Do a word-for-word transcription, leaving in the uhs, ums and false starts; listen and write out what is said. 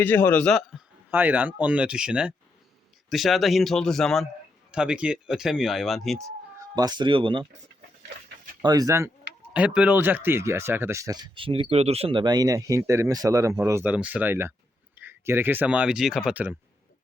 Horoza hayran, onun ötüşüne. Dışarıda Hint olduğu zaman tabii ki ötemiyor hayvan. Hint bastırıyor bunu. O yüzden hep böyle olacak değil gerçi arkadaşlar. Şimdilik böyle dursun da ben yine Hintlerimi salarım, horozlarımı sırayla. Gerekirse maviciyi kapatırım.